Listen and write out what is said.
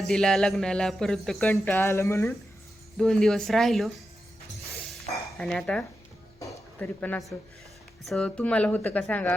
दिला लग्नाला परत कंटाळा आला म्हणून 2 दिवस राहिलो. आणि आता तरी पण असं असं तुम्हाला होतं का सांगा.